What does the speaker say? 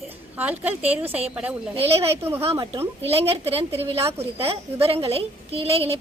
ஆட்கள் தேர்வு செய்யப்பட உள்ளனர். வேலைவாய்ப்பு முகாம் மற்றும் இளைஞர் திறன் திருவிழா குறித்த விவரங்களை கீழே.